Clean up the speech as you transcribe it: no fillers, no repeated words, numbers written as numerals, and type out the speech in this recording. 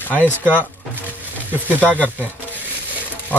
आए इसका इफ्तिताह करते हैं। और।